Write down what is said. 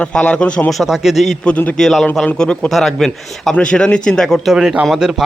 ফালার কোনো সমস্যা থাকে যে ঈদ পর্যন্ত কে লালন পালন করবে, কোথায় রাখবেন, আপনি সেটা নিয়ে চিন্তা করতে হবে। এটা আমাদের।